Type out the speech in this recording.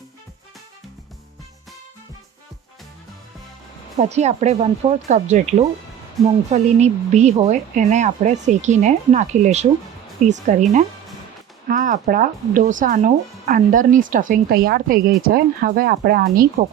પછી આપણે 1/4 કપ જેટલું મૂંગફલીની બી હોય એને આપણે શેકીને નાખી લેશું પીસ કરીને. આ આપણા ઢોસાનું અંદરની સ્ટફિંગ તૈયાર થઈ ગઈ છે. હવે આપણે આની